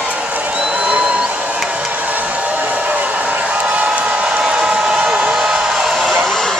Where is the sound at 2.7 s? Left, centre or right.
Right.